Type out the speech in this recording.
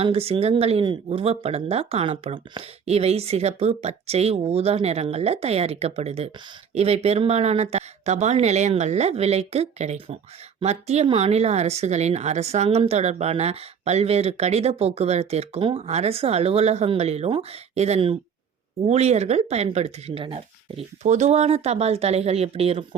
4 சிங்கங்களின் உருவப்படம் தான் காணப்படும். இவை சிகப்பு, பச்சை, ஊதா நிறங்களில் தயாரிக்கப்படுது. இவை பெரும்பாலான தபால் நிலையங்களில் விலைக்கு கிடைக்கும். மத்திய மாநில அரசுகளின் அரசாங்கம் தொடர்பான பல்வேறு கடித போக்குவரத்திற்கும் அரசு அலுவலகங்களிலும் இதன் ஊழியர்கள் பயன்படுத்துகின்றனர். சரி, பொதுவான தபால் தலைகள் எப்படி இருக்கும்?